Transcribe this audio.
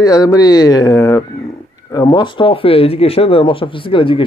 அதே மாதிரி Master of Education, Master of Physical Education.